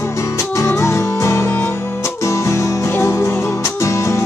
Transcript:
Give me.